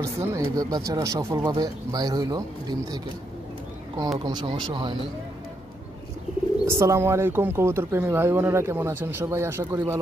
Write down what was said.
এই বাচ্চারা সফলভাবে বাইর হইল ডিম থেকে, কোনো রকম সমস্যা হয়নি। আসসালামু আলাইকুম কবুতর প্রেমী ভাই বোনেরা, কেমন আছেন সবাই? আশা করি ভালো।